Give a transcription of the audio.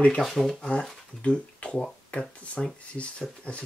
Les cartons 1, 2, 3, 4, 5, 6, 7, ainsi.